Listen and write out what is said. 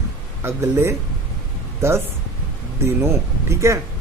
अगले 10 दिनों, ठीक है।